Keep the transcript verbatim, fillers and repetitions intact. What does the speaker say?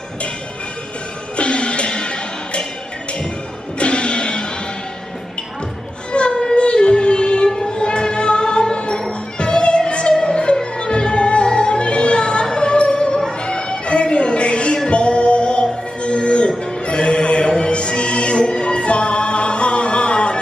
兄你莫負良宵花。